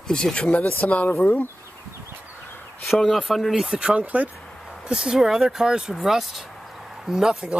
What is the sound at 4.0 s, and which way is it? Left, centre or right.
Speech, right.